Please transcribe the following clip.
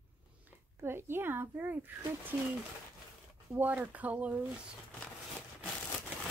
But yeah, very pretty watercolors.